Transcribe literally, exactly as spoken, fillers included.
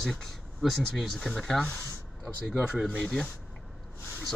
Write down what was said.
Music, listen to music in the car. Obviously, you go through the media. It's